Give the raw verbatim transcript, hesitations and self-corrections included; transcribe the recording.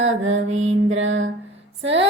Raghavendra.